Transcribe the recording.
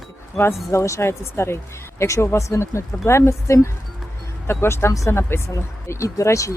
У вас залишається старий. Якщо у вас виникнуть проблеми з цим, також там все написано. І, до речі,